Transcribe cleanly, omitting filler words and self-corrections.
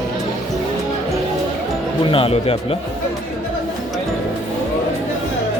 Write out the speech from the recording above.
पुन्हा आलो ते आपलं.